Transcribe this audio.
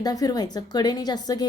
एकदा फिरवायचं, कडेने जास्त घ्यायचं.